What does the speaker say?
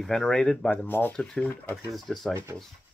Venerated by the multitude of his disciples.